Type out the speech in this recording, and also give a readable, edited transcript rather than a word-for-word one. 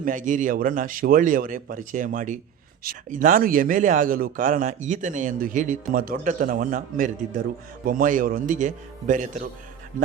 ಮ್ಯಾಗೇರಿ ಅವರನ್ನು ಶಿವಳ್ಳಿಯವರೇ ಪರಿಚಯ ಮಾಡಿ, ನಾನು MLA ಆಗಲು ಕಾರಣ ಈತನೇ ಎಂದು ಹೇಳಿ ತಮ್ಮ ದೊಡ್ಡತನವನ್ನು ಮೆರೆದಿದ್ದರು. ಬೊಮ್ಮಾಯಿಯವರೊಂದಿಗೆ ಬೆರೆತರು.